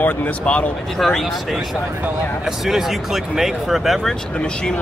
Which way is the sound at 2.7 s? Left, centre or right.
Centre.